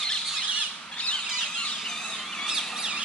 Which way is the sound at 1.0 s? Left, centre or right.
Left.